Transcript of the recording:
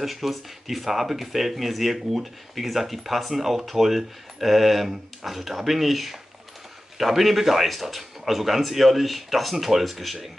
Verschluss. Die Farbe gefällt mir sehr gut. Wie gesagt, die passen auch toll. Also da bin ich begeistert. Also ganz ehrlich, das ist ein tolles Geschenk.